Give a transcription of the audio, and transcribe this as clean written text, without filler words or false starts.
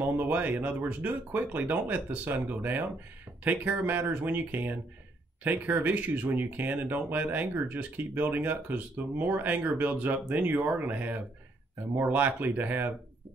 On the way. In other words, do it quickly. Don't let the sun go down. Take care of matters when you can. Take care of issues when you can, and don't let anger just keep building up, because the more anger builds up, then you are going to have more likely to have